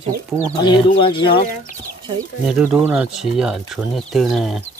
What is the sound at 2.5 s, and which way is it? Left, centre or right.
Speech, centre.